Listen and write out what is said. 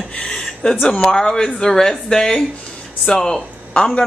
That tomorrow is the rest day. So I'm going